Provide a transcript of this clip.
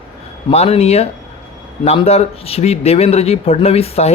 माननीय नामदार श्री देवेंद्रजी फडणवीस साहेब.